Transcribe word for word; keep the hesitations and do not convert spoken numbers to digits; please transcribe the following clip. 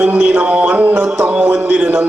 ಮಂದಿ ನಮ್ಮಣ್ಣ ತಮ್ಮಂದಿರ. ನನ್ನ.